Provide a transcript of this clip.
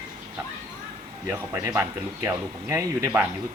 ครับ เดี๋ยวเข้าไปในบ้านกับลูกแก้วลูกของไงอยู่ในบ้านอยู่